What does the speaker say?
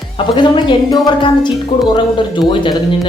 അപ്പോൾ നമ്മൾ end ഓവർക്കാരന്റെ cheat code കുറേ കൂട്ടർ ചോദിച്ചു. അതൊക്കെ ഞാൻ.